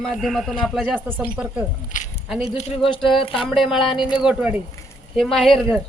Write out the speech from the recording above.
माध्यमातून आपला जास्त संपर्क. आणि दुसरी गोष्ट, तांबडेमाळा आणि निघोटवाडी हे माहेरघर.